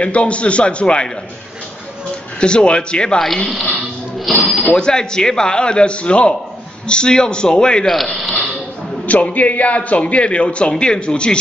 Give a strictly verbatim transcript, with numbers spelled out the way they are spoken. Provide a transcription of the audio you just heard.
公式算出来的，这是我的解法一。我在解法二的时候，是用所谓的总电压、总电流、总电阻去。